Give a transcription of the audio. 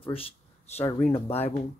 First started reading the Bible.